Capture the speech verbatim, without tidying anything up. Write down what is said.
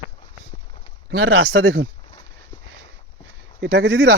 আর রাস্তা দেখুন, এটাকে যদি।